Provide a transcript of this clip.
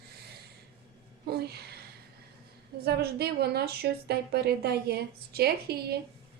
Ой. Завжди вона щось та й передає з Чехії.